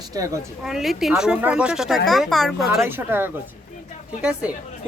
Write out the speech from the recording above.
টাকা গজে। অনলি 350 টাকা পার গজে। 250 টাকা গজে, ঠিক আছে।